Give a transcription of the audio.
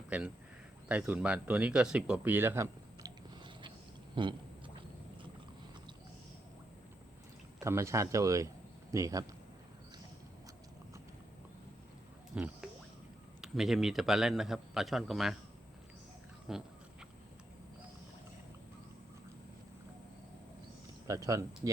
เป็นใต้ถุนบ้านตัวนี้ก็10 กว่าปีแล้วครับ ธรรมชาติเจ้าเอ๋ยนี่ครับ ไม่ใช่มีแต่ปลาแล่นนะครับปลาช่อนก็มา ปลาช่อน